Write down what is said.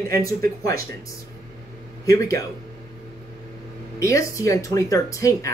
Answer the questions. Here we go. ESTN 2013